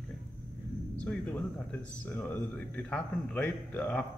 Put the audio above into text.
So இது வந்து that is it happen right.